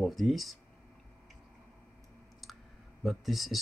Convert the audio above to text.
Of these, but this is